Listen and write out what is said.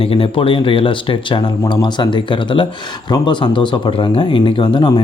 இன்றைக்கி Napoleon real estate channel மூலமாக சந்திக்கிறதுல ரொம்ப சந்தோஷப்படுறேங்க. இன்றைக்கி வந்து நம்ம